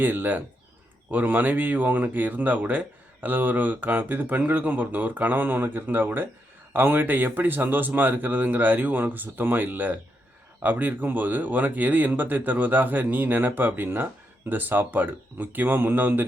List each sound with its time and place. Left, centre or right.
0.0 s speech: right